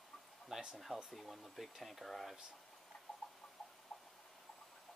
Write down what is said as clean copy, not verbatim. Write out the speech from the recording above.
Nice and healthy when the big tank arrives.